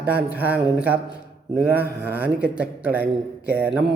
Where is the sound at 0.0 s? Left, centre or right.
Centre.